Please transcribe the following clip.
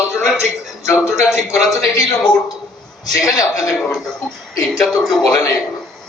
যন্ত্রটা ঠিক করার জন্য এটাই হলো মুহূর্ত, সেখানে আপনাদের ভূমিকা খুব, এইটা তো কেউ বলে নাই এগুলো।